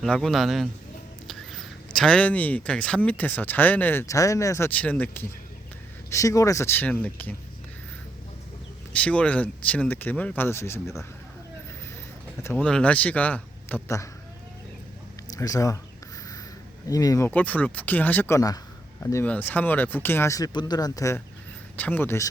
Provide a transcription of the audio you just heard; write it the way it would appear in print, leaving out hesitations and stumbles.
라구나는 자연이 그냥 산 밑에서 자연에서 치는 느낌, 시골에서 치는 느낌, 시골에서 치는 느낌을 받을 수 있습니다. 하여튼 오늘 날씨가 덥다. 그래서 이미 뭐 골프를 부킹 하셨거나 아니면 3월에 부킹 하실 분들한테 참고되실.